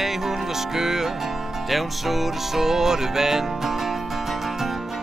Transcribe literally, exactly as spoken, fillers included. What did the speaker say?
Hun var skør, da hun så det sorte vand.